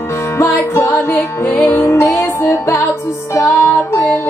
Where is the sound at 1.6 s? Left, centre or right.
Left.